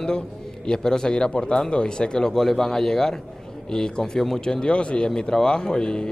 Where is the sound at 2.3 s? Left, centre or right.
Centre.